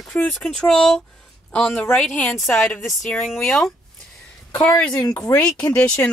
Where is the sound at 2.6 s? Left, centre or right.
Centre.